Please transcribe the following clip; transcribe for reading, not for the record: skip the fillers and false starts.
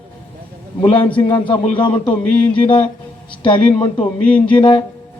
मुलायम सिंगांचा मुलगा म्हणतो मी इंजिन आहे, स्टॅलिन म्हणतो मी इंजिन आहे.